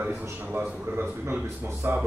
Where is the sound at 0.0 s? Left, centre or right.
Right.